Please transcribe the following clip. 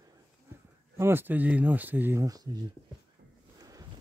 नमस्ते जी, नमस्ते जी, नमस्ते जी।